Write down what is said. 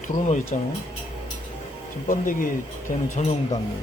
두루노 있잖아요. 지금 번데기 되는 전용 단계.